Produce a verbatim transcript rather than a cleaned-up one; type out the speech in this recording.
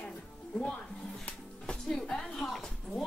One, two, and hop. One.